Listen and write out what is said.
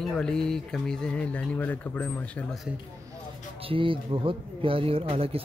वाली कमीज़ें हैं, लाइनिंग वाले कपड़े माशाल्लाह से, चीज़ बहुत प्यारी और आला किस्म।